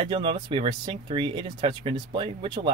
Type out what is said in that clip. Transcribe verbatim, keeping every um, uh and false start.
You'll notice we have our Sync three eight inch touchscreen display, which allows